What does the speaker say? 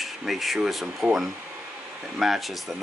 Make sure it's important it matches the